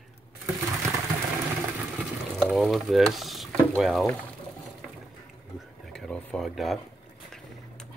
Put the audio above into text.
All of this well. Ooh, that got all fogged up.